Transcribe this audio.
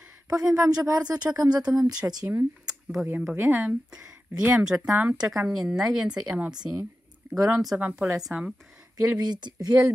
Powiem Wam, że bardzo czekam za tomem trzecim, bo wiem, że tam czeka mnie najwięcej emocji. Gorąco Wam polecam.